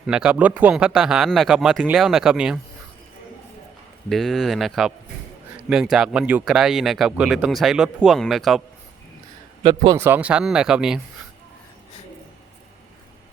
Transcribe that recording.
นะครับรถพ่วงภัตตาหารนะครับมาถึงแล้วนะครับเนี่ย เด้อนะครับ เนื่องจากมันอยู่ไกลนะครับ ก็เลยต้องใช้รถพ่วงนะครับ รถพ่วงสองชั้นนะครับนี่